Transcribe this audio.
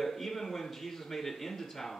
Even when Jesus made it into town,